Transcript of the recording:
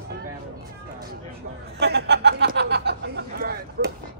Battle.